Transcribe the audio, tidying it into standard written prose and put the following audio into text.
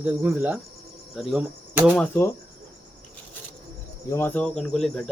गुंजला. तर ह्यो मासो कणकवलीत भेटा.